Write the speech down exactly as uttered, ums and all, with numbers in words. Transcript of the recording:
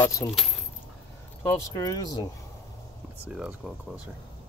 Got some twelve screws and let's see, that was a little closer.